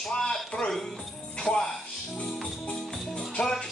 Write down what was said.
Slide through twice. Touch.